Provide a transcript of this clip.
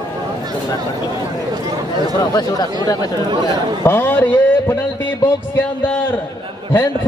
और ये penalty box के अंदर हैंड।